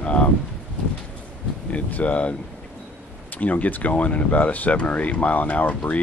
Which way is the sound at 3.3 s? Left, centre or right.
Left.